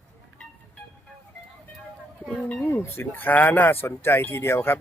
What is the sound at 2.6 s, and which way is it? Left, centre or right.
Speech, left.